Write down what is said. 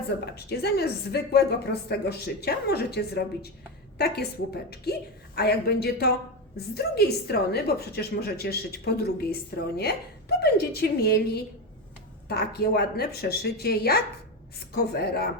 Zobaczcie, zamiast zwykłego, prostego szycia możecie zrobić takie słupeczki, a jak będzie to z drugiej strony, bo przecież możecie szyć po drugiej stronie, to będziecie mieli takie ładne przeszycie jak z covera.